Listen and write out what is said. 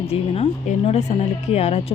ஜீவனா. என்னோட சேனலுக்கு யாராச்சும்.